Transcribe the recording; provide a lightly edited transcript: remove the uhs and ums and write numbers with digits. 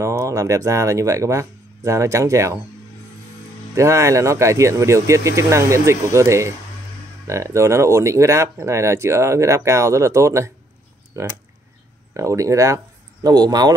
Nó làm đẹp da là như vậy các bác, da nó trắng trẻo. Thứ hai là nó cải thiện và điều tiết cái chức năng miễn dịch của cơ thể. Đấy, rồi nó ổn định huyết áp, cái này là chữa huyết áp cao rất là tốt này. Đấy, nó ổn định huyết áp, nó bổ máu.